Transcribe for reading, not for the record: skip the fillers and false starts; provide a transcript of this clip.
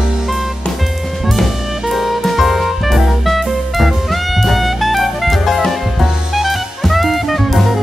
(no speech)